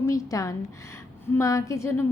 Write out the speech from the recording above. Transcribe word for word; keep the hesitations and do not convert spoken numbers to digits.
টান, মাকে যেন।